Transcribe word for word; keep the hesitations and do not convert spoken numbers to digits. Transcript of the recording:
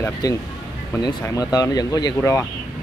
Đạp chân mình vẫn xài motor, nó vẫn có dây curo.